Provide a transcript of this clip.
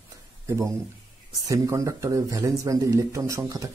এবং সেমিকন্ডাক্টরের ভ্যালেন্স ব্যান্ডে ইলেকট্রন সংখ্যা থাকে।